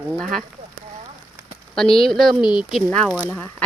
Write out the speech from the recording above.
นะคะ ตอนนี้เริ่มมีกลิ่นเน่าแล้วนะคะ